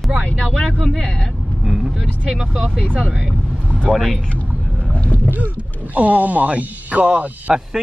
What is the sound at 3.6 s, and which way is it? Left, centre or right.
Vehicle, right.